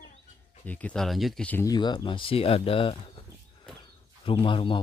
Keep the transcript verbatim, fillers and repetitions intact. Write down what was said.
Jadi kita lanjut ke sini juga masih ada rumah-rumah.